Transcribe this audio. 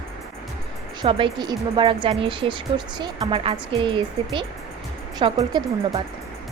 সবাইকে ঈদ মোবারক জানিয়ে শেষ করছি আমার আজকের এই রেসিপি। সকলকে ধন্যবাদ।